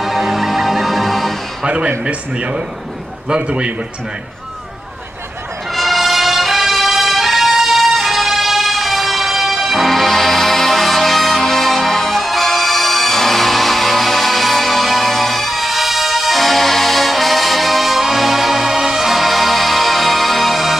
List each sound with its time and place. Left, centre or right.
0.0 s music: centre
2.0 s speech: right
5.7 s music: centre